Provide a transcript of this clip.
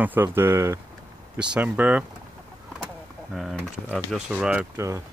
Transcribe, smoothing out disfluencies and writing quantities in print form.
Of the December, and I've just arrived.